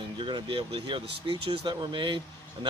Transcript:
And you're going to be able to hear the speeches that were made.